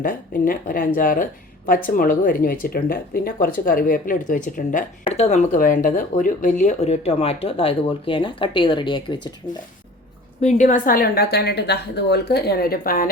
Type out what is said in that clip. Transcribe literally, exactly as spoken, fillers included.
പിന്നെ ഒരു അഞ്ചാറ് പച്ചമുളക് അരിഞ്ഞു വെച്ചിട്ടുണ്ട്. പിന്നെ കുറച്ച് കറിവേപ്പില എടുത്ത് വെച്ചിട്ടുണ്ട്. അടുത്തത് നമുക്ക് വേണ്ടത് ഒരു വലിയ ഒരു ടൊമാറ്റോ ദാ ഇതുപോലത്തെ ഞാൻ കട്ട് ചെയ്ത് റെഡിയാക്കി വെച്ചിട്ടുണ്ട്. ഭിണ്ടി മസാല ഉണ്ടാക്കാനായിട്ട് ദാ ഇതുപോലക്ക് ഞാനൊരു പാൻ.